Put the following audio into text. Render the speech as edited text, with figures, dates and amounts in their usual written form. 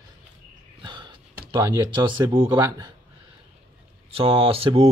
Tỏa nhiệt cho CPU các bạn. Cho CPU.